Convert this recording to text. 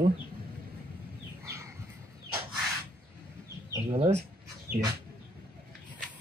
As well as here.